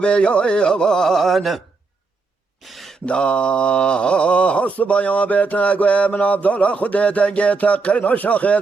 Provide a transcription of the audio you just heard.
Yavan. Da sibaya bête guê min avdara Xwedê dengê teqîna şaxê.